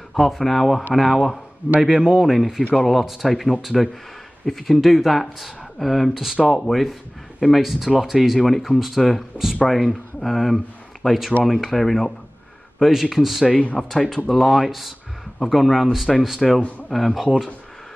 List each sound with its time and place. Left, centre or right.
0.1 s speech: centre
1.8 s a man's voice: centre
2.3 s speech: centre
6.2 s a man's voice: centre
6.7 s speech: centre
13.5 s speech: left
13.7 s speech: centre